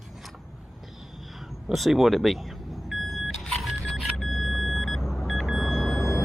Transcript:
Let's see what it be.